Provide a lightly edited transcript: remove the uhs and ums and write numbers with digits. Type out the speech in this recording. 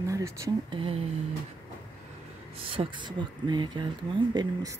Bunlar için saksı bakmaya geldim ama benim.